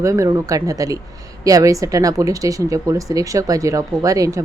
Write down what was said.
मिरवणूक काढण्यात आली. यावेळी सटाणा पोलीस स्टेशनचे पोलीस निरीक्षक बाजीराव पवार यांच्या.